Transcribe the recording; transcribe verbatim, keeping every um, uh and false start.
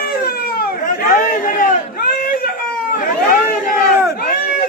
Jai Jagan! Jai Jagan! Jai Jagan!